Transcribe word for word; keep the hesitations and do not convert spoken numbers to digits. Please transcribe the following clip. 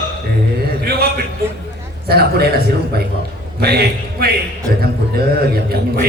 เออ ถือว่าเป็นบุญ สำหรับผู้ใดล่ะสิลงไปก่อน พระเอกพระเอก เออทำคุณเด้อเหลี่ยมเหลี่ยม พระ